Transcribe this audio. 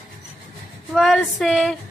વરસે.